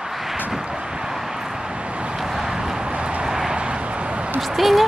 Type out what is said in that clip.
Martinha.